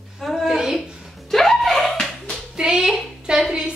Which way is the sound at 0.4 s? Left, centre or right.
Centre.